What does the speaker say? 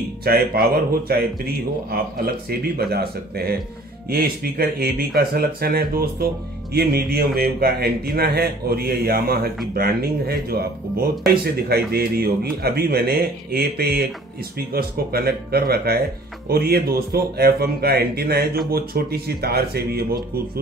चाहे पावर हो चाहे प्री हो, आप अलग से भी बजा सकते हैं। ये स्पीकर AB का सिलेक्शन है दोस्तों। ये मीडियम वेव का एंटीना है और ये यामाहा की ब्रांडिंग है जो आपको बहुत सही से दिखाई दे रही होगी। अभी मैंने ए पे एक स्पीकर्स को कनेक्ट कर रखा है और ये दोस्तों FM का एंटीना है जो बहुत छोटी सी तार से भी ये बहुत खूबसूरत।